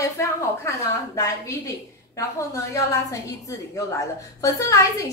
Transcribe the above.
也非常好看啊，来 V 领，然后呢要拉成一字领又来了，粉色拉一字领。